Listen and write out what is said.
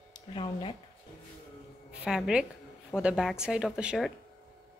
Round neck. Fabric for the back side of the shirt.